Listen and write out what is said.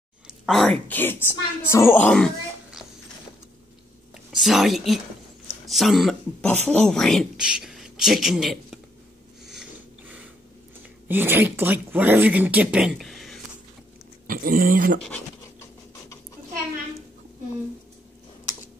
Alright, kids. So you eat some Buffalo Ranch chicken dip. You take, like, whatever you can dip in. And then you're gonna... Okay, Mom.